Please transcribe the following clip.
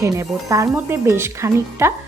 নেব। তার মধ্যে বেশ খানিকটা।